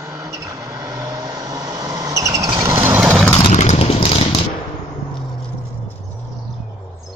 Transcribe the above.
(no speech)